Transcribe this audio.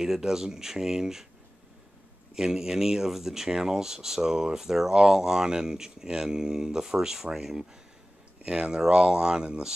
Data doesn't change in any of the channels. So if they're all on in the first frame and they're all on in the